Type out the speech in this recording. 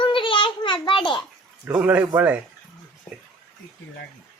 ડુંગળી આંખમાં બળે. ડુંગળી બળે.